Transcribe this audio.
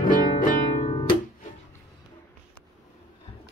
(no speech)